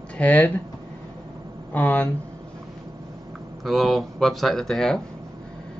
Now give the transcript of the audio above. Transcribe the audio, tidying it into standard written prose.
TED on the little website that they have.